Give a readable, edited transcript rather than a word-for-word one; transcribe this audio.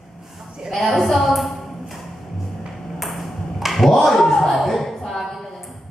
Pero usog. Hoy! Sabi. Sabi talaga.